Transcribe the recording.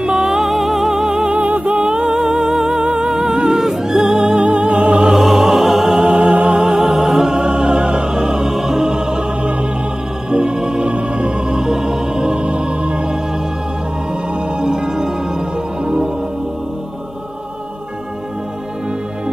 Mother's bosom.